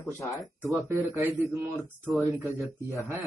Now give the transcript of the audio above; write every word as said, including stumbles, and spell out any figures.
कुछ आए। तो वह फिर कही दी कि मोर थोड़ी निकल जाती है।